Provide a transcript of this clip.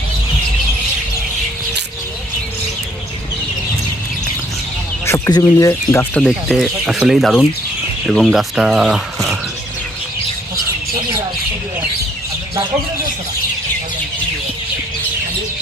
সব কিছু মিলিয়ে গাছটা দেখতে আসলেই দারুণ এবং গাছটা।